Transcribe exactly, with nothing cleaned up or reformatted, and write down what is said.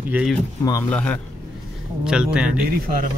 यही मामला है, चलते हैं। Dairy farm.